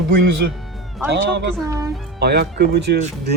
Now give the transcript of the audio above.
Boynuzu. Aa, Ay çok bak. Güzel. Ayakkabıcı,